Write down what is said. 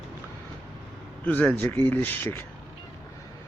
Düzelecek, iyileşecek.